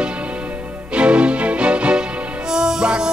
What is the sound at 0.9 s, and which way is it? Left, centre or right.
Music, centre.